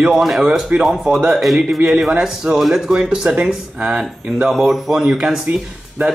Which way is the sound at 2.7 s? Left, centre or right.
Centre.